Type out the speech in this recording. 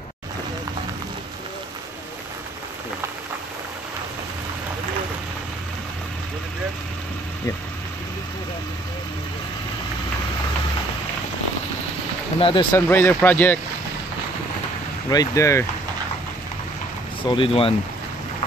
Yeah. Another Sunraider project right there. Solid one.